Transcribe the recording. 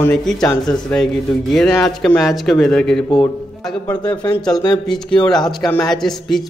होने की चांसेस रहेगी। तो ये रहे आज का मैच का वेदर की रिपोर्ट। आगे बढ़ते हैं फ्रेंड, चलते हैं पिच की ओर। आज का मैच इस पिच